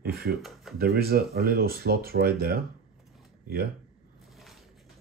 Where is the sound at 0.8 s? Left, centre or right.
Right.